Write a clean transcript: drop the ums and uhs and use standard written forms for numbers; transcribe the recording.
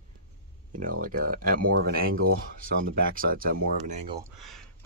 You know, like at more of an angle. So on the back side, it's at more of an angle.